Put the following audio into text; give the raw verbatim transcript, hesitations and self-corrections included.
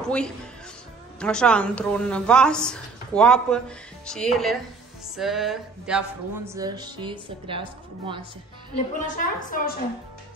Pui așa într-un vas cu apă și ele să dea frunză și să crească frumoase. Le pun așa sau așa?